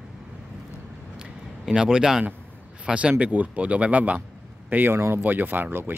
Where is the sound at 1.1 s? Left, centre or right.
Centre.